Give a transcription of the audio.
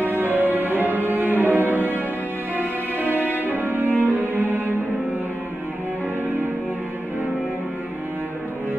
(no speech)